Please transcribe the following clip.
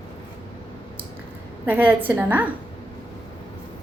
দেখা যাচ্ছে না, না?